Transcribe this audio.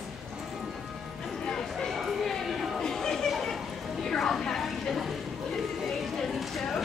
You're all back because his age doesn't show.